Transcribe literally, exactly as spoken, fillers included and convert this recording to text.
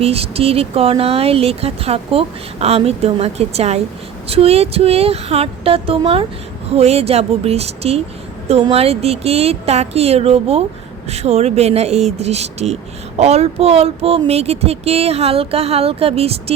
বৃষ্টির কণায় লেখা থাকুক আমি তোমাকে চাই। ছুঁয়ে ছুঁয়ে হাতটা তোমার হয়ে যাব বৃষ্টি, তোমার দিকে তাকিয়ে রব, সরবে না এই দৃষ্টি। অল্প অল্প মেঘ থেকে হালকা হালকা বৃষ্টি।